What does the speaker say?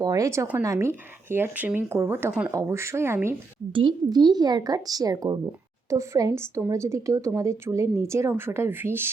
পরে যখন আমি হেয়ার ট্রিমিং করব, তখন অবশ্যই আমি deep V hair cut share করব। তো ফ্রেন্ডস, তোমরা যদি কেউ তোমাদের চুলের নিচের অংশটা ভি